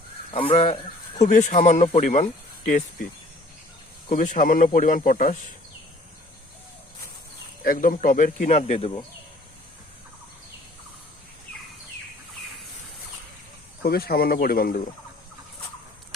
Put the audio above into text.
আমরা খুবই সামান্য পরিমাণ টিএসপি, খুবই সামান্য পরিমাণ পটাশ একদম টবের কিনার দিয়ে দেবো। খুবই সামান্য পরিমাণ দেবো।